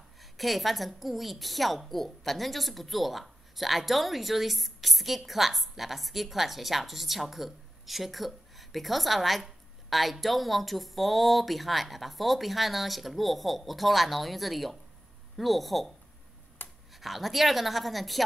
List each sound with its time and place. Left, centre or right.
0.2 s a woman's voice: centre
16.6 s a sound: left
16.9 s a woman's voice: centre